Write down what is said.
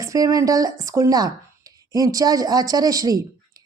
Experimental સ્કૂલના in charge Acharya Shri.